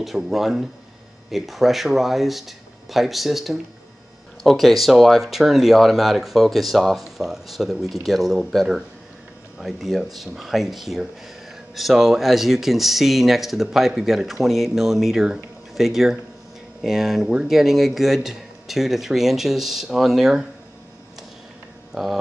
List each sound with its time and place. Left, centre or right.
0.0 s speech: centre
21.9 s speech: centre